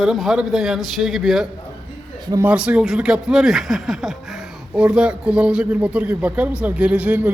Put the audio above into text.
Harbiden yalnız şey gibi ya. Şimdi Mars'a yolculuk yaptılar ya. Orada kullanılacak bir motor gibi, bakar mısın abi? Geleceğin böyle.